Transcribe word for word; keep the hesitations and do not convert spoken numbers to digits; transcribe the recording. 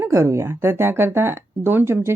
करूया. तर त्याकरता दोन चमचे.